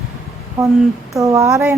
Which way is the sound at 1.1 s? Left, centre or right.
Centre.